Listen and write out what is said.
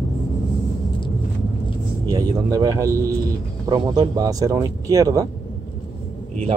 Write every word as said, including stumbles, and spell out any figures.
Y allí donde ves el promotor va a ser a una izquierda y la